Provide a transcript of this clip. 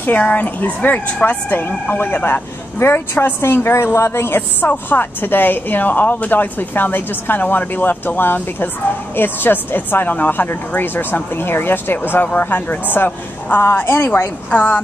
Karen. He's very trusting. Oh, look at that. Very trusting, very loving. It's so hot today. You know, all the dogs we found, they just kind of want to be left alone because it's, I don't know, 100 degrees or something here. Yesterday it was over 100. So anyway,